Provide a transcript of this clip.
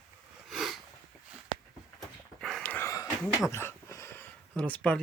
No dobra. Rozpali.